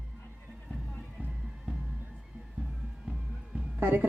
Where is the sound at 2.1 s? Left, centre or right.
Right.